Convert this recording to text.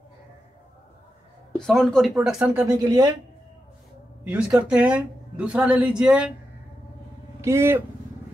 Sound को reproduction करने के लिए यूज करते हैं। दूसरा ले लीजिए कि।